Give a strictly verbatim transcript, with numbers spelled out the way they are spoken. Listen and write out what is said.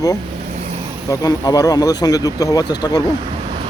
তখন আবারও আমাদের সঙ্গে যুক্ত হওয়ার চেষ্টা করব।